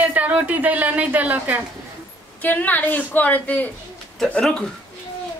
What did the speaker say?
एकटा रोटी दै लए नहि देलक। केना रही करते? तऽ रुक।